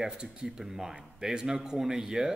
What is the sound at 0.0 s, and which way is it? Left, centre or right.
A man's voice, centre.